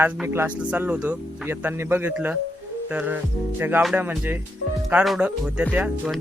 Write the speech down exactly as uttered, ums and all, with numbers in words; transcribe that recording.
आज मी क्लासला चाललो होतो, येताना बघितलं तर त्या गावड्या म्हणजे कारोड होत्या त्या दोन.